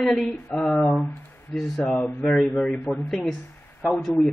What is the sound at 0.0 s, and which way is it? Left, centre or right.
Speech, centre.